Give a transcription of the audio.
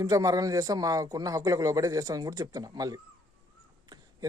హింస మార్గంలో చేస్తాం, మాకున్న హక్కులకు లోబడే చేస్తామని కూడా చెప్తున్నా మళ్ళీ.